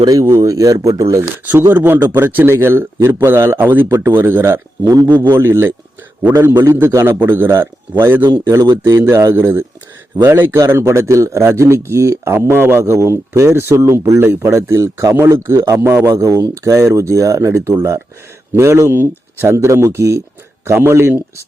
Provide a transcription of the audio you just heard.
குறைவு ஏற்பட்டுள்ளது. சுகர் போன்ற பிரச்சனைகள் இருப்பதால் அவதிப்பட்டு வருகிறார். முன்பு போல் இல்லை. உடல் மெலிந்து காணப்படுகிறார். வயதும் 75 ஆகிறது. வேலைக்காரன் படத்தில் ரஜினிக்கு அம்மாவாகவும், பேர் சொல்லும் பிள்ளை படத்தில் கமலுக்கு அம்மாவாகவும் KR Vijaya நடித்துள்ளார். மேலும் சந்திரமுகி, கமலின்